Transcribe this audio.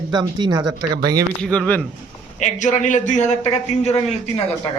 একদম 3000 টাকা। ভেঙে বিক্রি করবেন? এক জোড়া নিলে 2000 টাকা, তিন জোড়া নিলে 3000 টাকা।